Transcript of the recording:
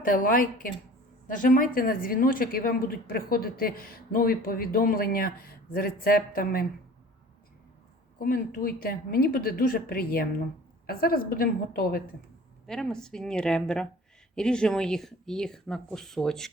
Лайки, нажимайте на дзвіночок, і вам будуть приходити нові повідомлення з рецептами. Коментуйте, мені буде дуже приємно. А зараз будемо готувати. Беремо свині ребра і ріжемо їх на кусочки.